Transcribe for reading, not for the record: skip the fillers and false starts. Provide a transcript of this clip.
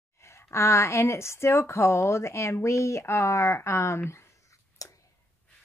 And it's still cold, and we are